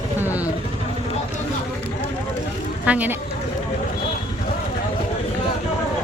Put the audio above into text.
അങ്ങനെ.